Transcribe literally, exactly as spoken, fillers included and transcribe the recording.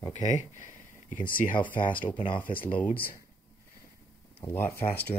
Okay, you can see how fast OpenOffice loads. A lot faster than